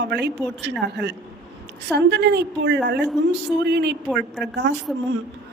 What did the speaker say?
அவளை போற்றினார்கள். சந்திரனைப் போல் அழகும் சூரியனைப் போல் பிரகாசமும்.